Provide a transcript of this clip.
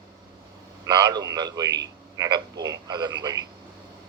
நாளும் நல்வழி, நடப்போம் அதன் வழி.